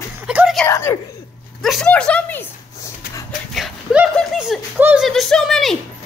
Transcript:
I got to get under. There's more zombies. We got to quickly close it. There's so many.